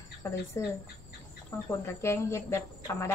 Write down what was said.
ก็เลยเสิร์ฟ บางคนก็แกงเห็ดแบบธรรมดา